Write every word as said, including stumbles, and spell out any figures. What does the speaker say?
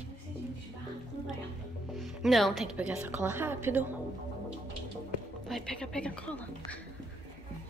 Se a gente esbarra com ela. Não, tem que pegar essa cola rápido. Vai, pega, pega a cola.